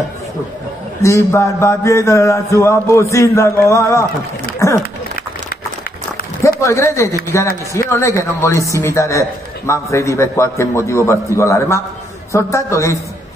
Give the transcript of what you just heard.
Di barbabietola la sua, boh, sindaco, va, va. Che poi credetemi, cari amici, io non è che non volessi imitare Manfredi per qualche motivo particolare, ma soltanto che